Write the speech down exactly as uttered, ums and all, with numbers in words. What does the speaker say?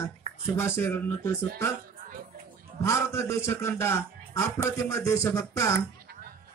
ಶುಭಾಶಯಗಳನ್ನು ತಿಳಿಸುತ್ತಾ, ಭಾರತ ದೇಶ ಕಂಡ ಅಪ್ರತಿಮ ದೇಶಭಕ್ತ.